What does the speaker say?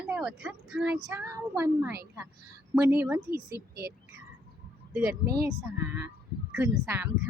แล้วทักทายเช้าวันใหม่ค่ะ มื้อนี้วันที่ 11 ค่ะ เดือนเมษา ขึ้น 3 ค่